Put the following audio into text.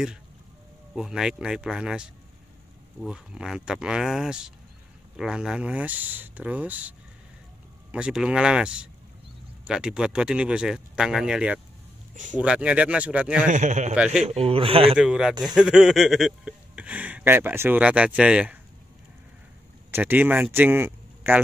Naik, naik pelan, Mas. Wah, mantap, Mas. Pelan-pelan, Mas. Terus masih belum ngalah, Mas. Gak dibuat-buat ini, Bos ya. Tangannya lihat. Uratnya lihat, Mas, uratnya, Mas. Balik. Urat. Itu uratnya itu. Kayak bakso urat aja ya. Jadi mancing.